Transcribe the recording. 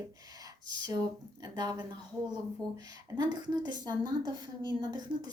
Що давить на голову, надихнутися на дофамін, надихнутися.